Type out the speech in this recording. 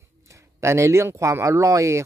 แต่ในเรื่องความอร่อย